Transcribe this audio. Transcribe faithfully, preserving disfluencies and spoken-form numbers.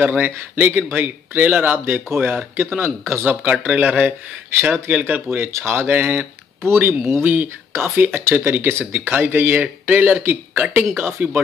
कर रहे हैं। लेकिन भाई ट्रेलर आप देखो यार, कितना गजब का ट्रेलर है। शरद केलकर पूरे छा गए हैं, पूरी मूवी काफ़ी अच्छे तरीके से दिखाई गई है, ट्रेलर की कटिंग काफ़ी बढ़िया।